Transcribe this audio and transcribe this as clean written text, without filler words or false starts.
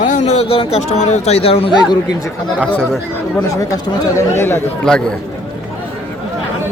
মানে ওনারা ধরেন কাস্টমারের চাহিদা অনুযায়ী গরু কিনছে, খামারে তো আচ্ছা। কোরবানির সময় কাস্টমার চাহিদা অনুযায়ী লাগে। লাগে।